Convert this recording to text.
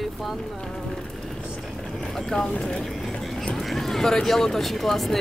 Фан аккаунты, которые делают очень классные.